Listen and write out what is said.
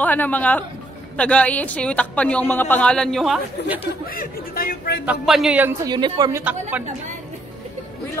Ng mga taga-EHU, takpan niyo ang mga pangalan niyo, ha? Hindi tayo friend. Takpan niyo yung sa uniform niyo, takpan.